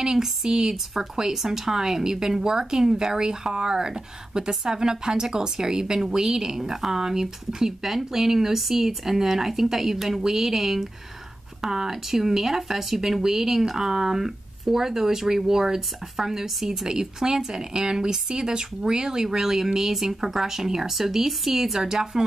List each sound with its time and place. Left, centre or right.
0.0 s speech: centre